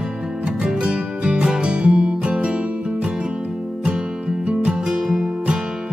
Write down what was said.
(no speech)